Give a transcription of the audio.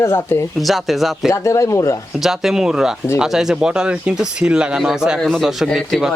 যাতে যাতে যাতে যাতে ভাই মুররা। যাতে মুররা। আচ্ছা, এই যে বর্ডারের কিন্তু সিল লাগানো আছে এখনো দর্শক দেখতে।